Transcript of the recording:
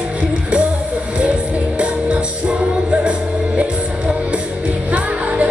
You 'cause it makes me that much stronger, makes me want a little bit harder.